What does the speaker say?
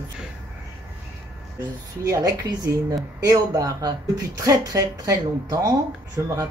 Je suis à la cuisine et au bar depuis très très très longtemps. Je me rappelle.